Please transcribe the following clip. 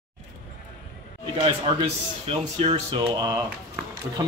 Hey guys, Argus Films here. So we're coming.